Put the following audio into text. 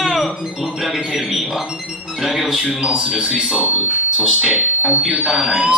このクラゲテルミンは、クラゲを収納する水槽部、そしてコンピューター内の。